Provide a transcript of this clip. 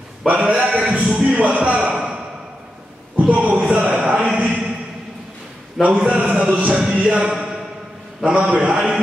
Badala yake tusubiri wataalamu kutoka Wizara ya Ardhi na wizara zinazoshabihiana na mambo ya ardhi.